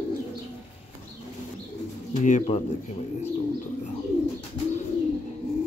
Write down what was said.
ये पर देखें भाई इस कबूतर का।